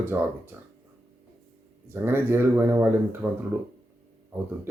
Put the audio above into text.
జవాబిచ్చారు. నిజంగానే జైలుకు పోయిన వాళ్ళే ముఖ్యమంత్రులు అవుతుంటే.